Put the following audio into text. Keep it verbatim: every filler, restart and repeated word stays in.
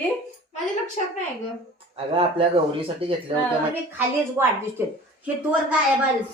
माझ्या लक्षात नाही ग. अगं, आपल्या गौरीसाठी घेतल्या होत्या. मी खालीच वाट दिसते, हे तोवर गायब.